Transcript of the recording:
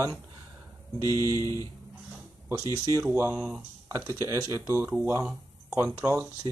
Di posisi ruang ATCS, yaitu ruang kontrol.